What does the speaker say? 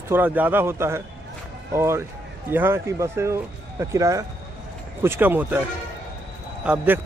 थोड़ा ज़्यादा होता है और यहाँ की बसें का किराया कुछ कम होता है। आप देख।